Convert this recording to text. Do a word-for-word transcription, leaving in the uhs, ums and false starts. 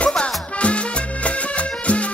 ¡Upa!